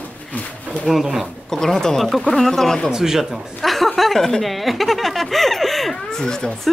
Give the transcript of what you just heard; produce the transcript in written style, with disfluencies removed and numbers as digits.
うん、心の友なんで。心の友。心の友。通じ合ってます。いいね。通じてます。